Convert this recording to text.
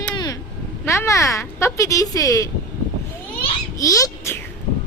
মামা পাপ্পি দিয়েছে। ইক।